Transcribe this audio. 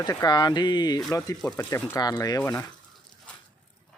ราชการที่รถที่ปลดประจำการแล้วอะนะ